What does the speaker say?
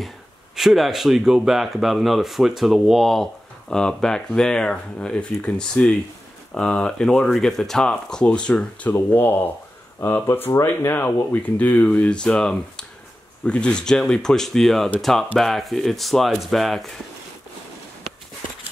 Should actually go back about another foot to the wall back there, if you can see, in order to get the top closer to the wall. But for right now, what we can do is we can just gently push the top back. It slides back.